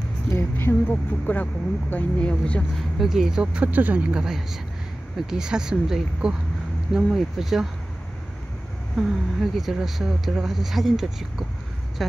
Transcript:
예, 행복 북구라고 문구가 있네요. 그죠? 여기도 포토존인가 봐요. 자, 여기 사슴도 있고 너무 예쁘죠? 여기 들어가서 사진도 찍고. 자,